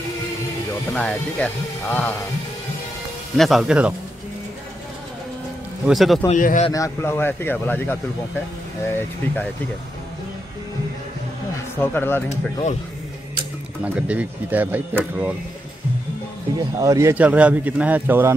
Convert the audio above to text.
जो उतना है, ठीक है। हाँ हाँ हाँ नहीं साहब कैसे दो। वैसे दोस्तों ये है नया खुला हुआ है, ठीक है, बालाजी का फ्यूल पंप है, HP का है, ठीक है। 100 का डला रहे हैं पेट्रोल, अपना गड्ढे भी पीता है भाई पेट्रोल, ठीक है। और ये चल रहा है अभी कितना है, 94।